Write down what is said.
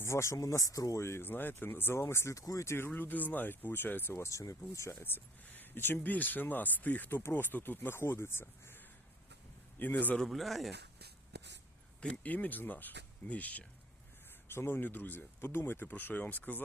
В вашому настрої, знаєте, за вами слідкують, і люди знають, виходить у вас чи не виходить. І чим більше нас, тих, хто просто тут знаходиться і не заробляє, тим імідж наш нижче. Шановні друзі, подумайте, про що я вам сказав.